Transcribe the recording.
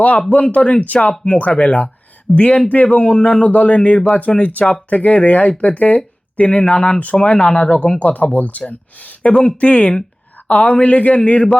আভ্যন্তরীণ চাপ মোকাবেলা। বিএনপি এবং অন্যান্য দলের নির্বাচনী চাপ থেকে রেহাই পেতে তিনি নানান সময় নানা রকম কথা বলছেন। এবং 3, আওয়ামী লীগের